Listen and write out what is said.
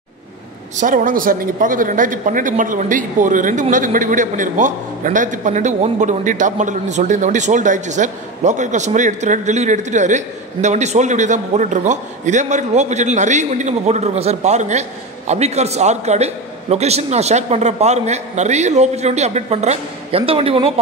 Sir வணக்கம் sir. நீங்கள் பார்க்குறது 2012 மாடல் வண்டி. இப்போ ஒரு 2-3 நேரத்துக்கு முன்னாடி வீடியோ பண்ணியிருப்போம். 2012 ஓன் போர்டு வண்டி, டாப் மாடல் வண்டின்னு சொல்லிட்டு இந்த வண்டி சோல்டு ஆயிடுச்சு சார். லோக்கல் கஸ்டமரே எடுத்து டெலிவரி எடுத்துட்டாரு. இந்த வண்டி சோல்டு வண்டி தான் போட்டுட்ருக்கோம். இதே மாதிரி லோ பட்ஜெட்டில் நிறைய வண்டி நம்ம போட்டுட்ருக்கோம் சார். பாருங்கள், அபிகார்ஸ் ஆற்காடு லொக்கேஷன் நான் ஷேர் பண்ணுறேன், பாருங்கள். நிறைய லோ பட்ஜெட் வண்டி அப்டேட் பண்ணுறேன். எந்த வண்டி வேணுமோ.